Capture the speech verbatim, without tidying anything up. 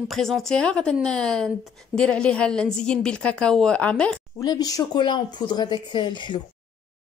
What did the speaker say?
ن présenter ها غادي ندير عليها، نزين بالكاكاو amer ولا بال chocolat en poudre هذاك الحلو.